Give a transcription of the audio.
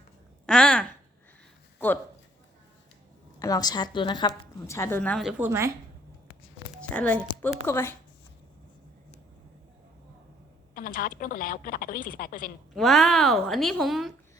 กด ลองชาร์จดูนะครับ ผมชาร์จดูนะมันจะพูดไหม ชาร์จเลยปุ๊บเข้าไป กำลังชาร์จเริ่มต้นแล้วระดับแบตเตอรี่ 48% ว้าว อันนี้ผม